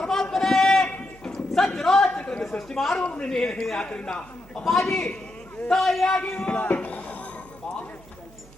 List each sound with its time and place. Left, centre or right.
0.0 s a sound: centre
1.2 s clip-clop: centre
2.4 s a woman's voice: centre
3.0 s a man's voice: left
3.2 s a man's voice: centre
4.6 s a man's voice: centre
6.1 s a man's voice: centre
6.7 s a sound: left